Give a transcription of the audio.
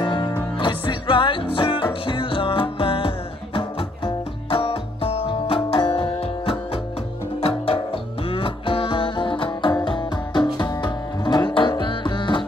Is it right to kill a man?